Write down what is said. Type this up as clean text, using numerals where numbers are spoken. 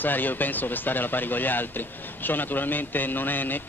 Io penso per stare alla pari con gli altri. Ciò naturalmente non è